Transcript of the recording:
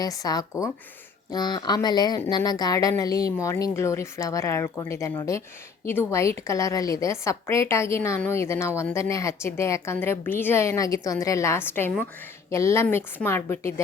ಸಾಕು. ಆಮೇಲೆ ನನ್ನ ಗಾರ್ಡನಲ್ಲಿ morning glory flower ಅರಳ್ಕೊಂಡಿದೆ ನೋಡಿ. ಇದು ವೈಟ್ ಕಲರಲ್ಲಿದೆ. ಸಪ್ರೇಟಾಗಿ ನಾನು ಇದನ್ನು ಒಂದನ್ನೇ ಹಚ್ಚಿದ್ದೆ, ಯಾಕಂದರೆ ಬೀಜ ಏನಾಗಿತ್ತು ಅಂದರೆ ಲಾಸ್ಟ್ ಟೈಮು ಎಲ್ಲ ಮಿಕ್ಸ್ ಮಾಡಿಬಿಟ್ಟಿದ್ದೆ.